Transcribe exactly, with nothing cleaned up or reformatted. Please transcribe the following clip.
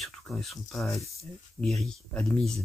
Surtout quand elles ne sont pas guéries, admises.